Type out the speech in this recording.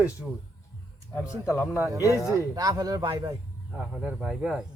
আমি চিন্তালাম না এই যে। আপেলের বাই বাই। আহলের ভাই ভাই।